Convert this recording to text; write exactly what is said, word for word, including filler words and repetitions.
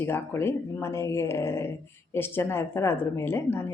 ಹಾಕ್ಕೊಳ್ಳಿ. ನಿಮ್ಮ ಮನೆಗೆ ಎಷ್ಟು ಜನ ಇರ್ತಾರೋ ಅದ್ರ ಮೇಲೆ. ನಾನು.